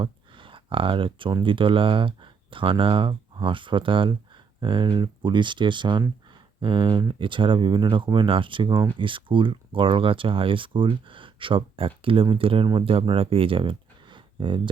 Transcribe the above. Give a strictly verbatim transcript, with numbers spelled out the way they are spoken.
আর চণ্ডীতলা থানা, হাসপাতাল, police station, এছাড়া বিভিন্ন রকমের nursing home, school, Garalgachha high school সব এক কিলোমিটারের মধ্যে আপনারা পেয়ে যাবেন।